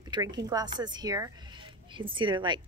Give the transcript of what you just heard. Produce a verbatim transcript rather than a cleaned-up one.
Drinking glasses here. You can see they're like